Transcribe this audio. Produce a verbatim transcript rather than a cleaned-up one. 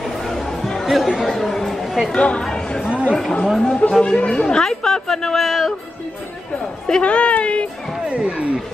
Hi, come on up. How are you? Hi, Papa Noel. Say hi. Hi.